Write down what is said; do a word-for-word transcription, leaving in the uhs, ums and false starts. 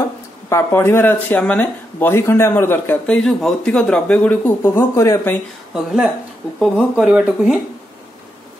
ପଢିବାର ଅଛି, ଆମମାନେ ବହି ଖଣ୍ଡେ ଆମର ଦରକାର। ତ ଏଇ ଯୋଉ ଭୌତିକ ଦ୍ରବ୍ୟ ଗୁଡ଼ିକୁ ଉପଭୋଗ କରିବା ପାଇଁ ହେଲା, ଉପଭୋଗ କରିବାଟାକୁ ହିଁ।